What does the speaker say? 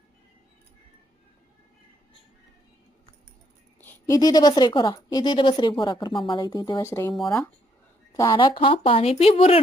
इथे इथे बस रे कोरा, इथे इथे बस रे पोरा, कर मम्माला. इथे इथे बस रे मोरा. चारा खा, पाणी पी, बुर.